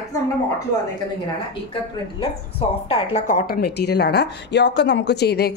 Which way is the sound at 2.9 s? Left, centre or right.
Left.